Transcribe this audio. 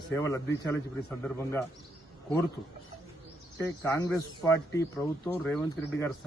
సేవలు అందించాలని చెప్పిన సందర్భంగా కోరుతూ, అంటే కాంగ్రెస్ పార్టీ ప్రభుత్వం రేవంత్ రెడ్డి గారి.